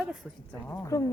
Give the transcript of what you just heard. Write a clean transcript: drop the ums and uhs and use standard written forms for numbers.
해야겠어, 진짜. 그럼요.